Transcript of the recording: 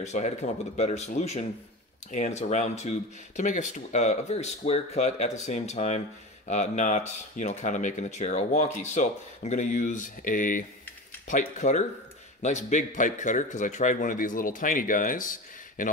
So I had to come up with a better solution, and it's a round tube to make a very square cut at the same time, not, you know, kind of making the chair all wonky. So I'm going to use a pipe cutter, nice big pipe cutter, because I tried one of these little tiny guys, and